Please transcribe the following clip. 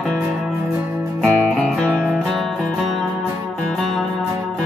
(no speech)